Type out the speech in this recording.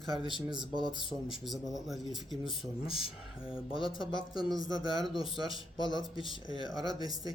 Kardeşimiz Balat'ı sormuş bize. Balat'la ilgili fikrimizi sormuş. Balat'a baktığımızda değerli dostlar, Balat bir ara destek.